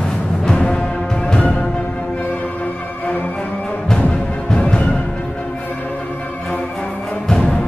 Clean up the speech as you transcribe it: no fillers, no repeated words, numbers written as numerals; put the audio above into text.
(no speech)